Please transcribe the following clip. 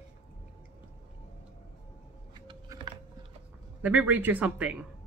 Let me read you something.